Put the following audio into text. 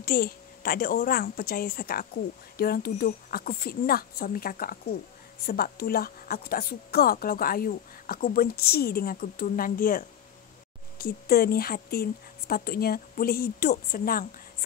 Sedih, tak ada orang percaya sakat aku. Dia orang tuduh aku fitnah suami kakak aku. Sebab itulah aku tak suka keluarga Ayu. Aku benci dengan keturunan dia. Kita ni Hatin sepatutnya boleh hidup senang.